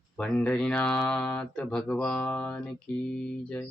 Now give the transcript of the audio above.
पंढरीनाथ भगवान की जय.